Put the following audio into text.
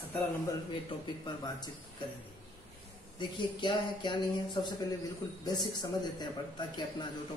17 number के topic पर बातचीत करेंगे। देखिए क्या है क्या नहीं है, सबसे पहले बिल्कुल बेसिक समझ लेते हैं अपन, ताकि अपना जो।